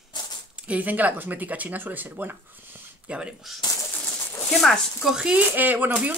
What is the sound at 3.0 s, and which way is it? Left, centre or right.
Speech, centre.